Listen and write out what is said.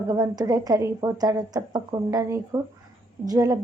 భగవంతుడే కరిగిపోతాడు. తప్పకుండా నీకు ఉజ్వల.